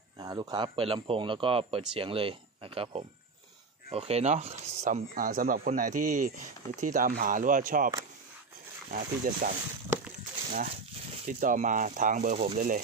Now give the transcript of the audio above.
นะลูกค้าเปิดลำโพงแล้วก็เปิดเสียงเลยนะครับผม โอเคเนาะสำหรับคนไหนที่ตามหาหรือว่าชอบ นะที่จะสั่ง นะติดต่อมาทางเบอร์ผมได้เลย